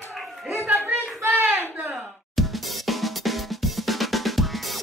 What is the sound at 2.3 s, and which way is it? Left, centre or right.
Drum, centre.